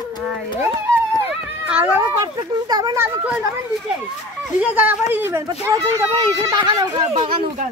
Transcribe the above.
আর বাবা পার্থক্য নিতে হবে না, চলে যাবেন নিচে, নিচে যায় আবারই নেবেন, তোরা চলে যাবেন এই বাগান বাগান।